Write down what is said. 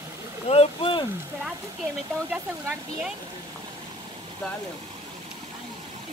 Ay, pues. Espérate que me tengo que asegurar bien. Dale.